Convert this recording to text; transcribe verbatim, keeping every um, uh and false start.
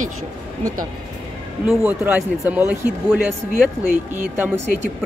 Еще. Мы так. Ну вот разница, малахит более светлый, и там и все эти.